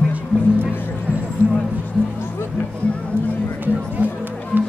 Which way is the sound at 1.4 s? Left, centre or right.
Left.